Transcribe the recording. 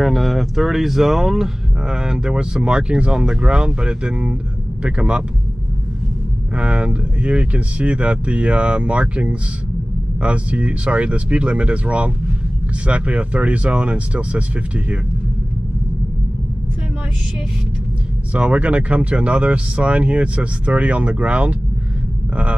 In a 30 zone, and there was some markings on the ground, but it didn't pick them up. And here you can see that the markings, the speed limit is wrong. It's exactly a 30 zone and still says 50 here. So my shift. So we're gonna come to another sign here. It says 30 on the ground.